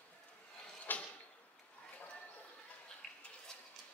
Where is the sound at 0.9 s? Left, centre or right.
Left.